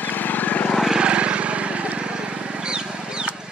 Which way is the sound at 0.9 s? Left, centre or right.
Right.